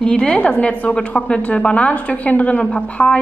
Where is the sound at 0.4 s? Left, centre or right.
Left.